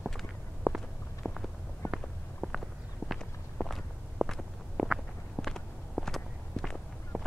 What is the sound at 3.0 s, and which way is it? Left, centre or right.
Walk, right.